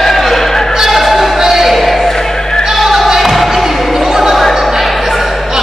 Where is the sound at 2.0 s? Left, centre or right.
Centre.